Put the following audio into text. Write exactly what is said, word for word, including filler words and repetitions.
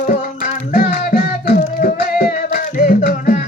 நன்றாக குருவே வழி துணை.